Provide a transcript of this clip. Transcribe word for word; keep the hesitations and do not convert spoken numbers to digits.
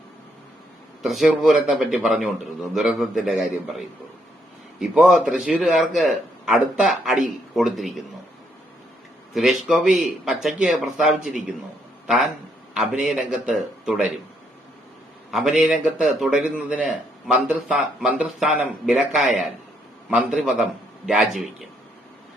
തൃശൂർ പൂരത്തെ പറ്റി പറഞ്ഞുകൊണ്ടിരുന്നു ദുരന്തത്തിന്റെ കാര്യം പറയുമ്പോൾ. ഇപ്പോ തൃശ്ശൂരുകാർക്ക് അടുത്ത അടി കൊടുത്തിരിക്കുന്നു. സുരേഷ് ഗോപി പച്ചയ്ക്ക് പ്രസ്താവിച്ചിരിക്കുന്നു, താൻ അഭിനയ രംഗത്ത് തുടരും. അഭിനയ രംഗത്ത് തുടരുന്നതിന് മന്ത്രിസ്ഥാ മന്ത്രിസ്ഥാനം വിലക്കായാൽ മന്ത്രിപദം രാജിവെക്കും.